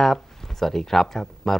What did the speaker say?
บ สวัสดีครับ ครับ มา